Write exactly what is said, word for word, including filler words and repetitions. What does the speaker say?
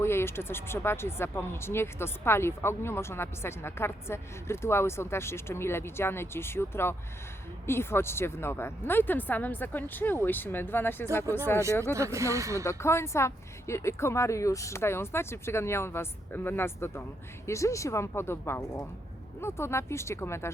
Jeszcze coś przebaczyć, zapomnieć, niech to spali w ogniu, można napisać na kartce. Rytuały są też jeszcze mile widziane dziś, jutro i wchodźcie w nowe. No i tym samym zakończyłyśmy dwanaście znaków zodiaku, Dobrnęłyśmy, tak. dobrnęłyśmy do końca. Komary już dają znać i przyganiają was, nas do domu. Jeżeli się Wam podobało, no to napiszcie komentarz.